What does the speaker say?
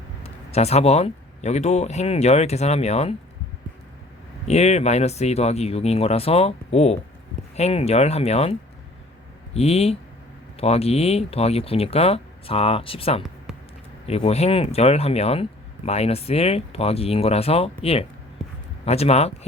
자, 4번 여기도 행열 계산하면 1 마이너스 2 더하기 6인 거라서 5, 행열 하면 2 더하기 2 더하기 9니까 4, 13. 그리고 행열 하면 마이너스 1 더하기 2인 거라서 1. 마지막.